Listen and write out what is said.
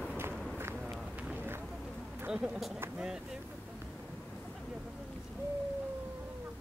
いやー、いいね。ね。